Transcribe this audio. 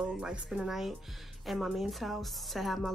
Like spend the night at my man's house to have my